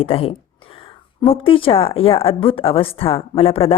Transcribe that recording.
आहे. मुक्तीच्या या अद्भुत अवस्था मला प्रदान.